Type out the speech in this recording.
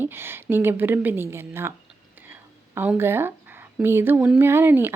நீங்கள் விரும்பினீங்கன்னா, அவங்க மீது உண்மையான